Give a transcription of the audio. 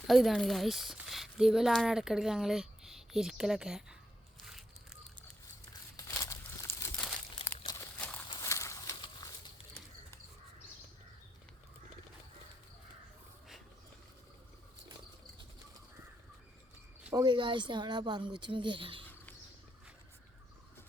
അത് ഇതാണ് ഗായ്സ്. ദീപലാണ് ഇടയ്ക്കിടയ്ക്ക് ഞങ്ങൾ ഇരിക്കലൊക്കെ. ഓക്കെ ഗായ്സ്, ഞങ്ങളാ പറങ്കുച്ചും കയറി.